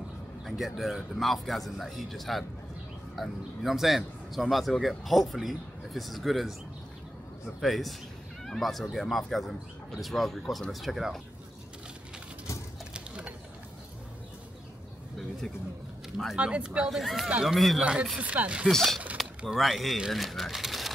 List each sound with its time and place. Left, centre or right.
0.5 s a man's voice: centre
12.9 s a sound: centre
16.3 s speech: centre
17.6 s a man's voice: centre
18.1 s speech: right
18.7 s a man's voice: centre